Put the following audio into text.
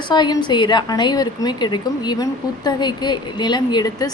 விவசாயம் செய்கிற அனைவருக்குமே கிடைக்கும். ஈவன் குத்தகைக்கு நிலம் எடுத்து.